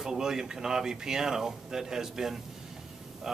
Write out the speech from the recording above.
William Knabe piano that has been